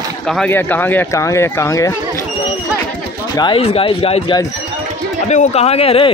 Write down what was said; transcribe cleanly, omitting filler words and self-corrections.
कहाँ गया कहाँ गया कहाँ गया कहाँ गया? Guys guys guys guys, अबे वो कहाँ गया रे?